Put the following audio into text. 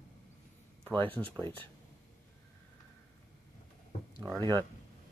For license plates. Already got.